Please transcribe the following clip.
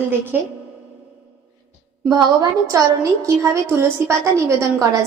দেখে। ভগবানের চরণে কিভাবে তুলসী পাতা নিবেদন করা।